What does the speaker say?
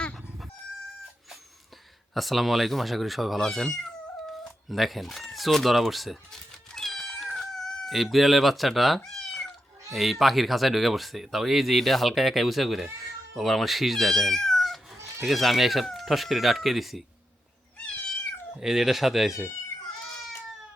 আসসালামু আলাইকুম, আশা করি সবাই ভালো আছেন। দেখেন চোর ধরা পড়ছে। এই বিড়ালের বাচ্চাটা এই পাখির খাঁচায় ঢুকে পড়ছে। তাও এই যে এটা হালকা একাই উঁচা করে আবার আমার শীষ দেয়, দেখেন। ঠিক আছে, আমি এইসব ঠস করে এটা আটকে দিছি। এই যে এটার সাথে আছে।